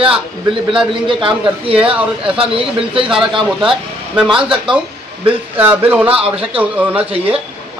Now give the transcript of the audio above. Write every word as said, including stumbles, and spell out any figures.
Bill बिना billing के काम करती हैं और ऐसा नहीं है कि बिल से ही सारा काम होता है। मैं मान सकता हूँ बिल बिल होना आवश्यक होना चाहिए।